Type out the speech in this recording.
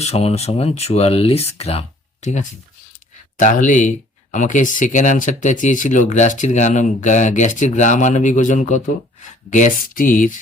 সমান সমান 44 গ্রাম, ঠিক আছে। তাহলে আমাকে সেকেন্ড আনসারটা চেয়েছিল গ্যাসটির গ্রাম আণবিক ওজন কত, গ্যাসটির।